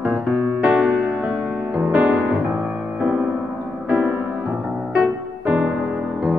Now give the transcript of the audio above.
(no speech)